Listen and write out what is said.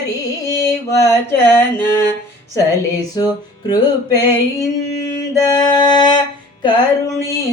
ವಚನ ಸಲ್ಲಿಸು ಕೃಪೆಯಿಂದ ಕರುಣಿ.